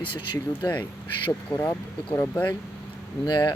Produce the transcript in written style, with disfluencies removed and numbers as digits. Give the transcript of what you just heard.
Тисячі людей, щоб корабель не